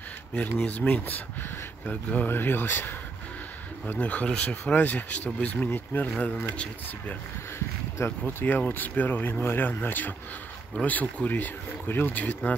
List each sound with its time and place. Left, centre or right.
0.3 s speech: centre
3.8 s speech: left
7.5 s speech: left